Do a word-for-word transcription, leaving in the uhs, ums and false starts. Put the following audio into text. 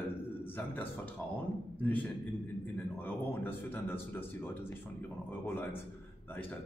Sank das Vertrauen nicht in, in, in den Euro und das führt dann dazu, dass die Leute sich von ihren Euro-Lines leichter